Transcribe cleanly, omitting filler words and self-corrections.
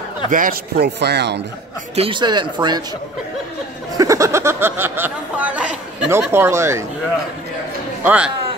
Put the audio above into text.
That's profound. Can you say that in French? No parlay. No parlay. Yeah. All right.